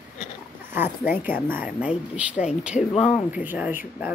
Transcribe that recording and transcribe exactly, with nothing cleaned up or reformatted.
I think I might have made this thing too long because I was, I